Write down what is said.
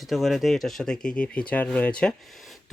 করে দিই এটার সাথে কী কী ফিচার রয়েছে।